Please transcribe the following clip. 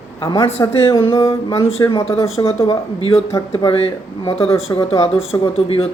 আমার সাথে অন্য মানুষের মতাদর্শগত বা বিরোধ থাকতে পারে, মতাদর্শগত আদর্শগত বিরোধ।